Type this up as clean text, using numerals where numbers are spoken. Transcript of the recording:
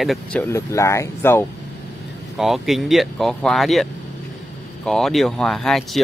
Được trợ lực lái dầu, có kính điện, có khóa điện, có điều hòa hai chiều.